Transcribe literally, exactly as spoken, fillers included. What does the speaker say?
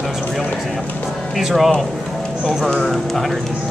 Those are real examples. These are all over a hundred.